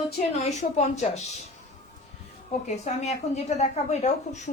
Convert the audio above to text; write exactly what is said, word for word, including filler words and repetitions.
হচ্ছে নয়শো পঞ্চাশ। ওকে, সো আমি এখন যেটা দেখাবো, এটাও খুব।